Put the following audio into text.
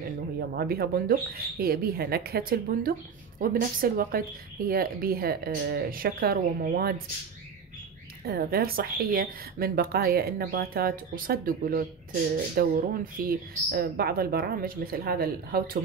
انه هي ما بيها بندق، هي بيها نكهة البندق، وبنفس الوقت هي بيها شكر ومواد غير صحية من بقايا النباتات. وصدقوا لو تدورون في بعض البرامج مثل هذا ال How to.